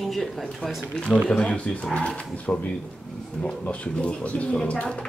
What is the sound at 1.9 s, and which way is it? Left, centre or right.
Speech, left.